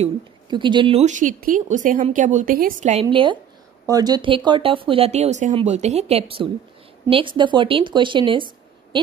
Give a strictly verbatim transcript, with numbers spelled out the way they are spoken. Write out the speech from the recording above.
क्योंकि जो loose sheath थी उसे हम क्या बोलते हैं? स्लाइम लेयर, और जो थिक और टफ हो जाती है उसे हम बोलते हैं capsule. Next the fourteenth question is, in.